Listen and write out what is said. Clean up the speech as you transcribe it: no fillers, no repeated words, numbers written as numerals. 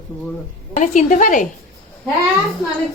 মানে চিনতে পারে? হ্যাঁ, মানে।